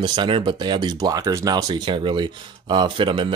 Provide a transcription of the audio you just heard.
The center, but they have these blockers now, so you can't really fit them in there.